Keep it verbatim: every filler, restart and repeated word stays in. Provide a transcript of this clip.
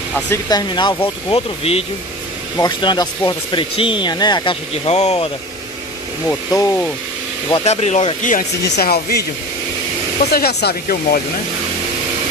Assim que terminar, eu volto com outro vídeo mostrando as portas pretinhas, né? A caixa de roda, o motor. Eu vou até abrir logo aqui antes de encerrar o vídeo. Vocês já sabem que eu molho, né?